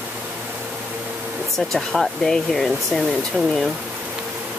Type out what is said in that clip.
It's such a hot day here in San Antonio.